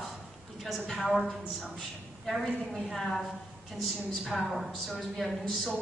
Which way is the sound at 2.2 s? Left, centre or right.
Centre.